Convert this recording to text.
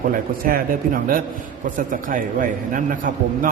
กดไลค์กดแชร์เด้อพี่น้องเด้อกด Subscribe ไว้ให้นำนะครับผมเนาะ